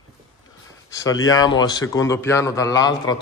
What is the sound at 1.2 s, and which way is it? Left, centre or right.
A man's voice, centre.